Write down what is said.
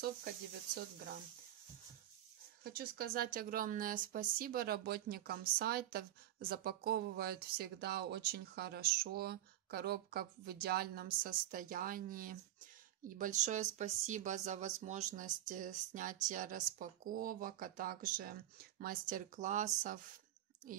Фасовка 900 грамм. Хочу сказать огромное спасибо работникам сайтов. Запаковывают всегда очень хорошо. Коробка в идеальном состоянии. И большое спасибо за возможность снятия распаковок, а также мастер-классов.